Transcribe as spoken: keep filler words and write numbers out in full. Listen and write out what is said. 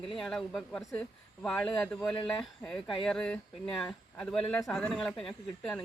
ഞങ്ങളെ ഉപ കുറച്ച് വാള്, അതുപോലുള്ള കയറ്, പിന്നെ അതുപോലുള്ള സാധനങ്ങളൊക്കെ ഞങ്ങൾക്ക് കിട്ടുകയാണെങ്കിൽ.